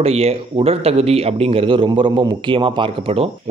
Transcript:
உடற்தகுதி அப்படிங்கிறது ரொம்ப ரொம்ப முக்கியமாக பார்க்கப்படும்.